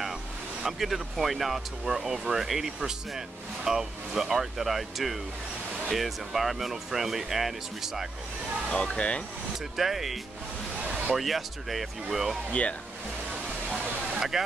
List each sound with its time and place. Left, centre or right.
0.7 s speech: centre
8.6 s speech: left
9.8 s speech: centre
10.8 s a sound: right
11.1 s speech: centre
12.4 s speech: left
14.3 s speech: centre